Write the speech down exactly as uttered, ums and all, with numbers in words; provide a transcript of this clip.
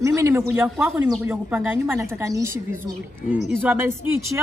Mimi nimekuja kwako, nimekuja kupanga nyumba, nataka niishi vizuri. Hizo habari sijui cheo.